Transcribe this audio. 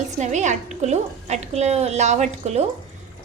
కావాల్సినవి అటుకులు, లావటుకులు.